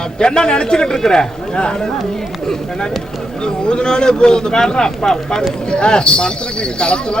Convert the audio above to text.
என்ன நினைச்சுக்கிட்டு இருக்கிற? ஊதுனாலே போதும். உட்கார்றா, அப்பா உட்காரு. மனசுக்கு களத்துல.